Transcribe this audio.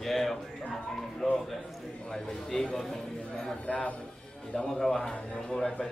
Estamos aquí en el bloque, con Albertico, con mi hermano el Rafi, y estamos trabajando. Vamos a durar.